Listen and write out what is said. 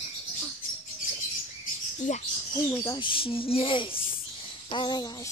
Yeah. Oh my gosh, yes. Oh my gosh.